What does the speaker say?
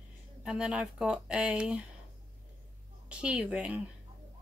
And then I've got a key ring.